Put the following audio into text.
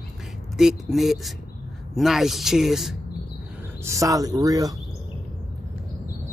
Thick necks, nice chest, solid rear.